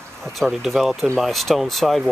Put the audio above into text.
That's already developed in my stone sidewalk.